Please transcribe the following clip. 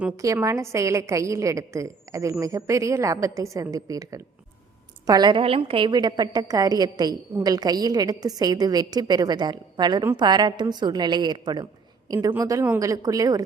முக்கியமான செயலை கையில் எடுத்து அதில் மிகப்பெரிய லாபத்தை சந்திப்பீர்கள். பலராலும் கைவிடப்பட்ட காரியத்தை உங்கள் கையில் எடுத்து செய்து வெற்றி பெறுவதால் பலரும் பாராட்டும் சூழ்நிலை ஏற்படும். இன்று முதல் உங்களுக்குள்ளே ஒரு